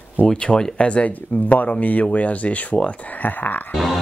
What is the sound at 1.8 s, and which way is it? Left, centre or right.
Speech, left.